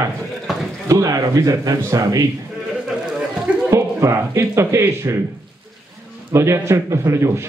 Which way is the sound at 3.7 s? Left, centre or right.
Right.